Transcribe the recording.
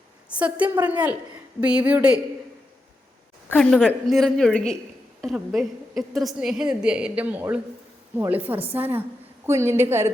സത്യം പറഞ്ഞാൽ ബീവിയുടെ കണ്ണുകൾ നിറഞ്ഞൊഴുകി. റബ്ബേ, എത്ര സ്നേഹനിധിയായി എന്റെ മോള്. മോളെ ഫർസാന, കുഞ്ഞിന്റെ കാര്യത്തിൽ.